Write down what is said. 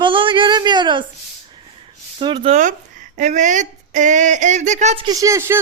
Balonu göremiyoruz. Durdum. Evet. Evde kaç kişi yaşıyor?